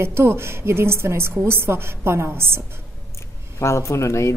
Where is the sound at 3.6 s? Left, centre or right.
Left.